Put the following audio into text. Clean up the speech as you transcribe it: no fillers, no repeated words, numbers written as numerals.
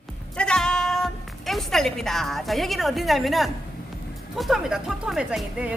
짜잔! MC 달립니다. 자, 여기는 어디냐면은 토토입니다. 토토 매장인데.